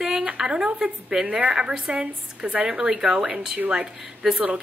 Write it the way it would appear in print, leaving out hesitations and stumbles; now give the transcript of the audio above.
I don't know if it's been there ever since, because I didn't really go into like this little